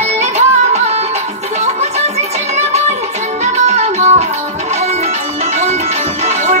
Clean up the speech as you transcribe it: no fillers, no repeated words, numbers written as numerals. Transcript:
భామ, సోకు చూసి చిన్నబోయి చందమామ, గల్లు గల్లు గల్లు గల్లు.